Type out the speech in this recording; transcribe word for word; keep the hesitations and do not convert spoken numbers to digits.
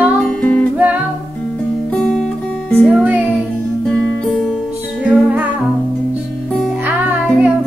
Long road to reach your house. I.